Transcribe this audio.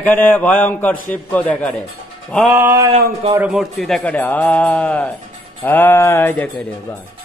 এখানে ভয়ঙ্কর শিবকে দেখারে, ভয়ঙ্কর মূর্তি দেখারে, আয় আয় দেখে রে।